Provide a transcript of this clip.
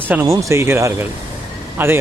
விமர்சனமும் செய்கிறார்கள். அதை.